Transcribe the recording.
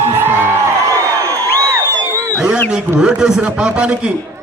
అయ్యా, నీకు ఓటేసిన పాపానికి.